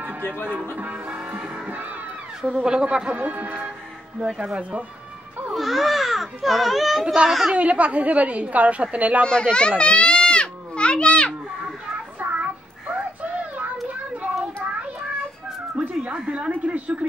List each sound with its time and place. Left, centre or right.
0.8 s a woman's voice: right
2.6 s speech: right
3.2 s a woman's voice: right
5.5 s speech: centre
7.5 s a woman's voice: right
9.2 s children playing: left
12.2 s child singing: right
16.1 s a woman's voice: right